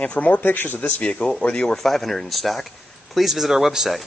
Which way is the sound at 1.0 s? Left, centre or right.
Centre.